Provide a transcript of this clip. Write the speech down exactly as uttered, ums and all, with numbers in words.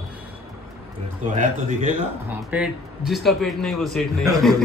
पेट तो है तो दिखेगा। हाँ, पेट जिसका पेट नहीं वो सेठ नहीं।